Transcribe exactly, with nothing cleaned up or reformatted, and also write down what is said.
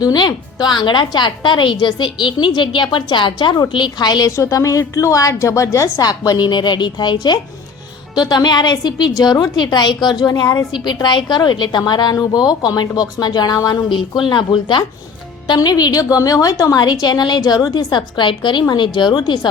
ને તો આંગળા ચાટતા રહી જશે. એકની જગ્યા પર ચાર ચાર રોટલી ખાઈ લેશો તમે, એટલું આ જબરજસ્ત શાક બનીને રેડી થાય છે. તો તમે આ રેસીપી જરૂરથી ટ્રાય કરજો અને આ રેસીપી ટ્રાય કરો એટલે તમારા અનુભવો કોમેન્ટ બોક્સમાં જણાવવાનું બિલકુલ ના ભૂલતા. તમને વિડીયો ગમ્યો હોય તો મારી ચેનલને જરૂરથી સબસ્ક્રાઈબ કરી મને જરૂરથી.